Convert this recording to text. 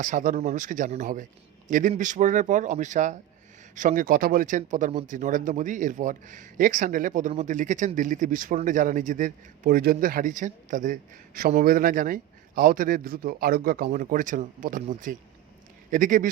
সাধারণ মানুষকে জানানো হবে। এদিন বিস্ফোরণের পর অমিত শাহ সঙ্গে কথা বলেছেন প্রধানমন্ত্রী নরেন্দ্র মোদী। এরপর এক্স হ্যান্ডেলে প্রধানমন্ত্রী লিখেছেন, দিল্লিতে বিস্ফোরণে যারা নিজেদের পরিজনদের হারিয়েছেন তাদের সমবেদনা জানাই। আহতদের দ্রুত আরোগ্য কামনা করেছেন প্রধানমন্ত্রী। এদিকে।